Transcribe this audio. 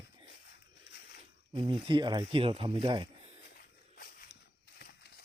ไม่มีที่อะไรที่เราทำไม่ได้